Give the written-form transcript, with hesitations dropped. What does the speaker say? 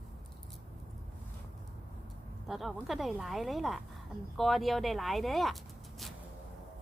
ตัดออกมันก็ได้หลายเลยล่ะ อันกอเดียวได้หลายเลยอะ